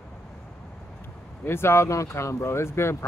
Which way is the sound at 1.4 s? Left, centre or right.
Left.